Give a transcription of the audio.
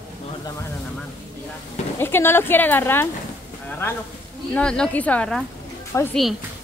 Mejor da más en la mano. Es que no lo quiere agarrar. Agarralo. No, no quiso agarrar. Hoy sí.